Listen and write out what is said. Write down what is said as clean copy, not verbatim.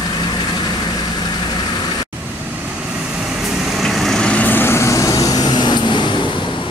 (no speech)